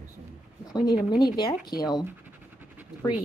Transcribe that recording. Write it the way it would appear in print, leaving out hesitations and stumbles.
We need a mini vacuum. Free.